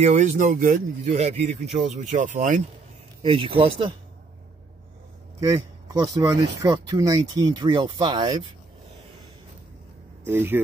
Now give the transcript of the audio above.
Is no good. You do have heater controls, which are fine. Here's your cluster. Okay, cluster on this truck, 219,305. Here's your